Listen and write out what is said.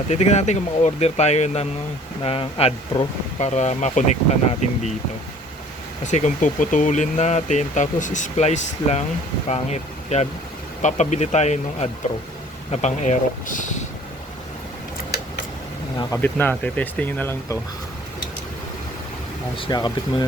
Titignan natin kung maka-order tayo ng AdPro para makonekta natin dito. Kasi kung puputulin natin tapos splice lang, pangit. Kaya papabili tayo ng AdPro na pang Aerox. Nakakabit na, tetestingin na lang to. Tapos kakabit muna.